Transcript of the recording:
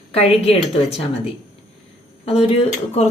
കഴുകിയെടുത്ത് വെച്ചാൽ മതി. അതൊരു